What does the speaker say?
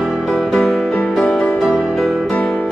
(no speech)